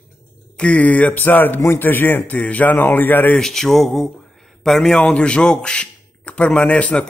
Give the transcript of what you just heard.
Que apesar de muita gente já não ligar a este jogo, para mim é um dos jogos que permanece na